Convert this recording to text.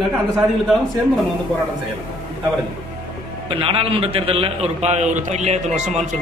அந்த சாதிகளுக்காகவும் சேர்ந்து நம்ம வந்து போராட்டம் செய்யலாம், தவறில்லை. இப்போ நாடாளுமன்ற தேர்தலில் ஒரு இல்லை இத்தனை வருஷமான்னு.